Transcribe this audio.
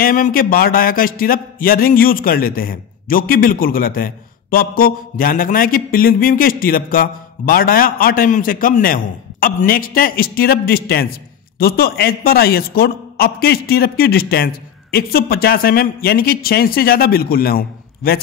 mm के बार dia का स्टीरअप या रिंग यूज कर लेते हैं, जो कि बिल्कुल गलत है। तो आपको ध्यान रखना है कि प्लिंथ बीम के स्टीरअप का बार डाया 8 mm से कम न हो। अब नेक्स्ट है स्टीरअप डिस्टेंस। दोस्तों as per IS code आपके स्टीरअप की डिस्टेंस 150 mm यानी कि 6 इंच से ज्यादा बिल्कुल न हो। वैसे